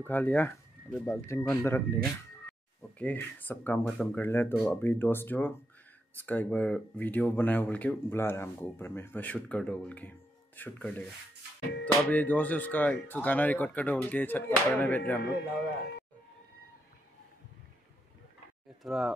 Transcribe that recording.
सुखा लिया, अभी बाल्टी को अंदर रख लिया। ओके, सब काम ख़त्म कर लिया। तो अभी दोस्त जो उसका एक बार वीडियो बनाया बोल के बुला रहा है हमको ऊपर में, बस शूट कर दो बोल के, शूट कर देगा। तो अभी दोस्त उसका तो गाना रिकॉर्ड कर दो बोल के छत के ऊपर में बैठ रहे हैं हम लोग। थोड़ा।